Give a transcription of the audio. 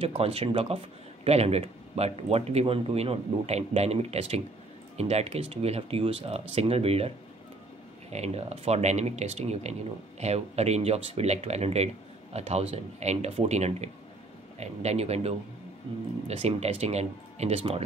A constant block of 1200. But what we want to do dynamic testing, in that case we'll have to use a SignalBuilder, and for dynamic testing you can have a range of speed like 1200, 1000 and 1400, and then you can do the same testing and in this model.